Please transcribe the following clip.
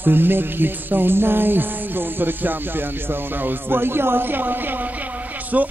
We make it so nice. Sound to the champion sound house. Boy, yo. So.